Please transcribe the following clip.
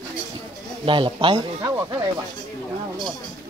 ได้ละไป ทางออกทางไหนวะ